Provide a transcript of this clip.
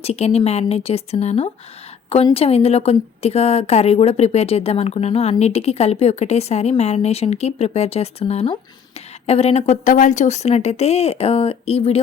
చికెన్ని మ్యారినేట్ చేస్తున్నాను. కొంచెం ఇందులో కొద్దిగా కర్రీ కూడా ప్రిపేర్ చేద్దాం అనుకున్నాను. అన్నిటికీ కలిపి ఒకటేసారి మ్యారినేషన్కి ప్రిపేర్ చేస్తున్నాను. ఎవరైనా కొత్త వాళ్ళు చూస్తున్నట్టయితే ఈ వీడియో.